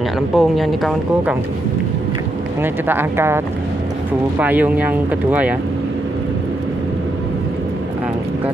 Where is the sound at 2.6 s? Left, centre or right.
Centre.